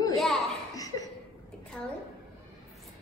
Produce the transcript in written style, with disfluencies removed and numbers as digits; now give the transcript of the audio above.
Yeah. The color.